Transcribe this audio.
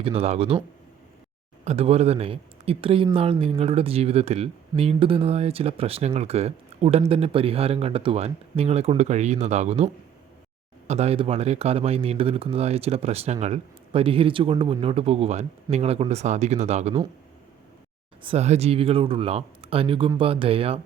സാധിക്കുന്നതാകുന്നു. അതുപോലെ തന്നെ ഇത്രയും നാൾ നിങ്ങളുടെ ജീവിതത്തിൽ നീണ്ടുനിന്നതായ ചില പ്രശ്നങ്ങൾക്ക് ഉടൻ തന്നെ പരിഹാരം കണ്ടെത്തുവാൻ നിങ്ങളെക്കൊണ്ട് കഴിയുന്നതാകുന്നു. അതായത് വളരെ കാലമായി നീണ്ടു നിൽക്കുന്നതായ ചില പ്രശ്നങ്ങൾ പരിഹരിച്ചുകൊണ്ട് മുന്നോട്ട് പോകുവാൻ നിങ്ങളെക്കൊണ്ട് സാധിക്കുന്നതാകുന്നു. സഹജീവികളോടുള്ള അനുകമ്പ, ദയ.